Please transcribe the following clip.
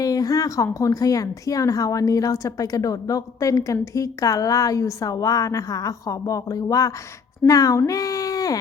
5 ของคนขยันเที่ยวนะคะ วันนี้เราจะไปกระโดดโลดเต้นกันที่กาล่ายูซาวะนะคะ ขอบอกเลยว่า หนาวแน่